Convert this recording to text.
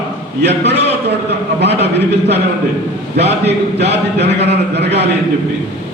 ఎక్కడో చోట ఆ మాట వినిపిస్తానే ఉంది, జాతి జనగణన జరగాలి అని చెప్పి.